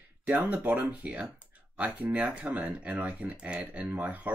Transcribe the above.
Down the bottom here, I can now come in and I can add in my